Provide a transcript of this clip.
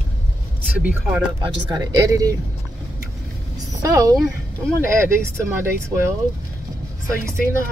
To be caught up, I just gotta edit it. So I'm gonna add this to my day 12. So you seen the